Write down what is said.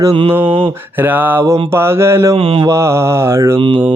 രാവും പകലും വാഴുന്നു.